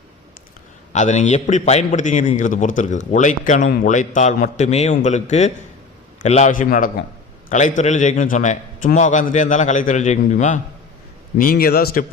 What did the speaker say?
அதை நீங்கள் எப்படி பயன்படுத்திங்கிறத பொறுத்து இருக்குது. உழைக்கணும், உழைத்தால் மட்டுமே உங்களுக்கு எல்லா விஷயமும் நடக்கும். கலைத்துறையில் ஜெயிக்கணும்னு சொன்னேன், சும்மா உட்காந்துட்டே இருந்தாலும் கலைத்துறையில் ஜெயிக்க முடியுமா? நீங்கள் ஏதாவது ஸ்டெப்.